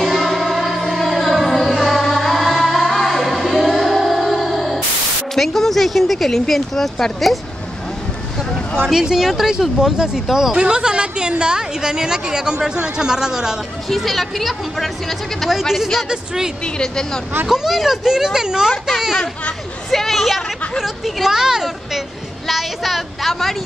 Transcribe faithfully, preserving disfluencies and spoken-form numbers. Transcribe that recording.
¿Ven cómo si hay gente que limpia en todas partes? Y el señor trae sus bolsas y todo. Fuimos a una tienda y Daniela quería comprarse una chamarra dorada. Gisela quería comprarse una chaqueta que parecía Wait, this is not the street. Tigres del Norte. ¿Cómo de los Tigres del Norte? Se veía re puro Tigres ¿Cuál? Del Norte. La esa amarilla.